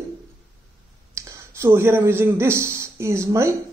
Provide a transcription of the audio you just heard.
So here I'm using, this is my